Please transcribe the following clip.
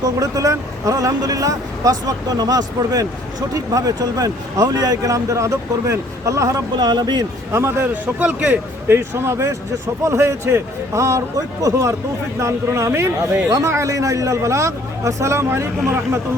গড়ে তোলেন। আর আলহামদুলিল্লাহ পাঁচ ওয়াক্ত নামাজ পড়বেন, সঠিকভাবে চলবেন, আউলিয়ায়ে কেরামদের আদব করবেন। আল্লাহ রাব্বুল আলামিন আমাদের সকলকে এই সমাবেশ যে সফল হয়েছে আর ঐক্য হওয়ার তৌফিক দান করুন, আমিন। ওয়া মা আলাইনা ইল্লাল বালাগ। আসসালামু আলাইকুম ওয়া রাহমাতুল্লাহ।